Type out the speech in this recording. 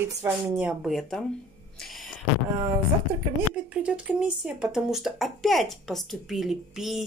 С вами не об этом. Завтра ко мне опять придет комиссия, потому что опять поступили письма.